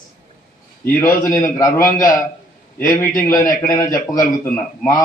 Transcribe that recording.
ఈరోజు నేను గర్వంగా ఏ మీటింగ్లోనే ఎక్కడైనా చెప్పగలుగుతున్నా. మా